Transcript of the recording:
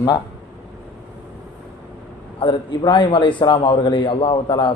ஹதரத் இப்ராஹிம் அலைஹிஸ்ஸலாம் அவர்களை அல்லாஹ் தஆலா.